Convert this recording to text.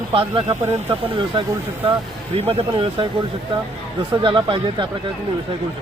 5 लाखापर्यंतचा पण व्यवसाय करू शकता, फ्रीमध्ये पण व्यवसाय करू शकता. जसं ज्याला पाहिजे त्या प्रकारे तुम्ही व्यवसाय करू शकता.